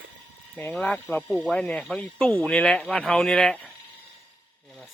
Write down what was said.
แมงลักเราปลูกไว้เนี่ยผักอีตู้นี่แหละบ้านเฮานี่แหละ นี่มา